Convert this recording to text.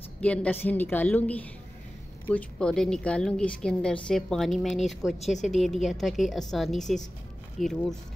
के अंदर से निकालूंगी, कुछ पौधे निकालूंगी इसके अंदर से। पानी मैंने इसको अच्छे से दे दिया था कि आसानी से इसकी रूट्स।